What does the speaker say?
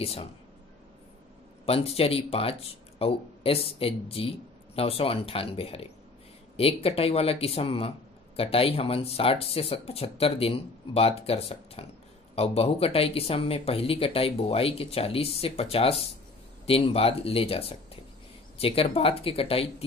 किसम पंतचरी 5 अउ SHG 998 हरे। एक कटाई वाला किसम म कटाई हमन 60 से 75 दिन बाद कर सकथन अउ बहु कटाई किसम में पहली कटाई बोवाई के 40 से 50 दिन बाद ले जा सकथे, जेकर बाद के कटाई।